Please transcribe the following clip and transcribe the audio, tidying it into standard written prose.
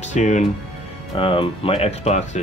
Soon. My Xbox